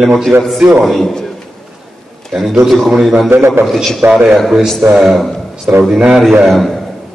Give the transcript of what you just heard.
Le motivazioni che hanno indotto il Comune di Mandello a partecipare a questa straordinaria